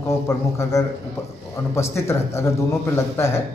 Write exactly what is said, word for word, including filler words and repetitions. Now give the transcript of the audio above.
को प्रमुख अगर अनुपस्थित रहता, अगर दोनों पे लगता है।